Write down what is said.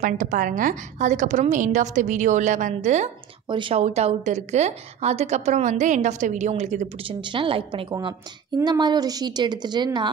பண்ணிட்டு பாருங்கள். அதுக்கப்புறம் end of the வீடியோவில் வந்து ஒரு ஷவுட் அவுட் இருக்குது. அதுக்கப்புறம் வந்து end of the video உங்களுக்கு இது பிடிச்சிருந்துச்சுன்னா லைக் பண்ணிக்கோங்க. இந்த மாதிரி ஒரு ஷீட் எடுத்துகிட்டு நான்.